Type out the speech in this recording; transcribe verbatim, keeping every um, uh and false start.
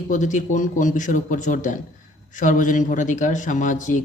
পদ্ধতির কোন কোন বিষয়ের উপর জোর দেন? সর্বজনীন ভোটাধিকার, সামাজিক।